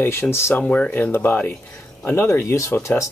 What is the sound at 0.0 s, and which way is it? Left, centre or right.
Speech, left.